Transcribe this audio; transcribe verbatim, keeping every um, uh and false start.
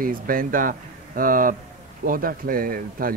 Iz benda, uh, odakle ta